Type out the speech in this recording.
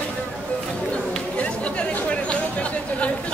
¿Quieres que te recuerde todo lo que has hecho?